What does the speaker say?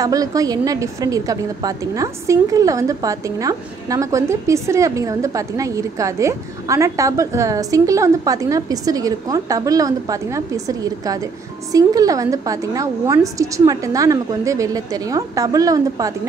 டபுளுக்கும் என்ன டிஃப்ரெண்ட் இருக்குது அப்படிங்கிறத பார்த்தீங்கன்னா, சிங்கிளில் வந்து பார்த்தீங்கன்னா நமக்கு வந்து பிசுறு அப்படிங்கிறது வந்து பார்த்தீங்கன்னா இருக்காது. ஆனால் சிங்கிளில் வந்து பார்த்தீங்கன்னா பிசுறு இருக்கும், டபுளில் வந்து பார்த்தீங்கன்னா பிசுறு இருக்காது. சிங்கிளில் வந்து பார்த்தீங்கன்னா ஒன் ஸ்டிச் மட்டும்தான் நமக்கு வந்து வெளில தெரியும். டபுளில் வந்து பார்த்தீங்கன்னா